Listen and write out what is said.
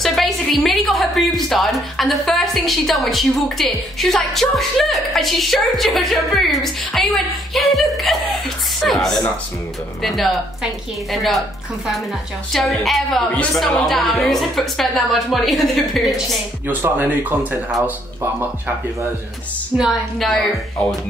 So basically, Millie got her boobs done, and the first thing she done when she walked in, she was like, Josh, look! And she showed Josh her boobs, and he went, yeah, they look good. Nah, they're not small though, man. They're not. Thank you for confirming that, Josh. Don't ever put someone down who's spent that much money on their boobs. Literally. You're starting a new content house, but a much happier version. No. No. I would